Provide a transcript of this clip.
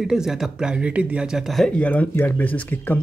ज़्यादा प्रायोरिटी दिया जाता है year on year basis की।